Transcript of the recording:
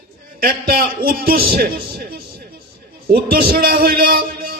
একটা উদ্দেশ্যে, উদ্দেশ্যটা হইল।